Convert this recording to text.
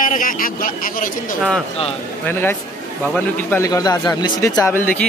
होइन गाइस, भगवान्को कृपाले गर्दा आज हामीले सिधै चाबेलदेखि।